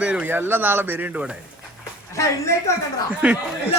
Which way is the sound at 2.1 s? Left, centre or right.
Centre.